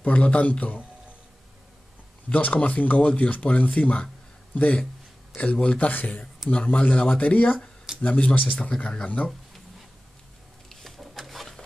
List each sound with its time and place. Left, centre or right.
0.0 s speech: left
2.2 s speech: left
5.4 s speech: left
5.9 s speech: left
10.7 s a sound: centre